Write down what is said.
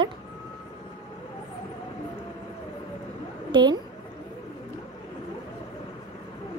10.